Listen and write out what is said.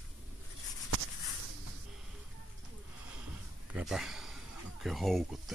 Kylläpä oikein houkuttelee.